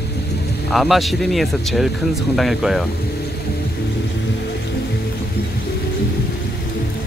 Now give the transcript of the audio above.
아마 시드니에서 제일 큰 성당일 거예요.